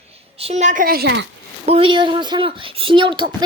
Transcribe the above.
Şimdi arkadaşlar, bu videodan sonra Sinyor Top.